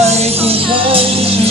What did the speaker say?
ของฉัน